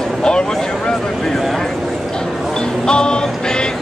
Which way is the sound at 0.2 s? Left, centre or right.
Centre.